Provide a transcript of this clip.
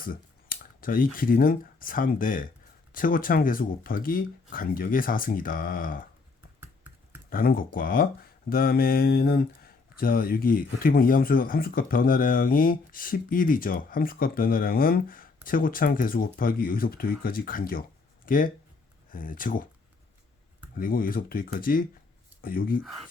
자, 이 길이는 4인데 최고차항 계수 곱하기 간격의 4승이다 라는 것과, 그 다음에는 자, 여기 어떻게 보면 이 함수 함수값 변화량이 11이죠. 함수값 변화량은 최고차항 계수 곱하기 여기서부터 여기까지 간격의 제곱, 그리고 여기서부터 여기까지 여기.